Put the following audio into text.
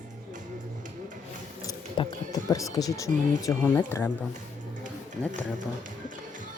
Так, а тепер скажіть, що мені цього не треба. Не треба.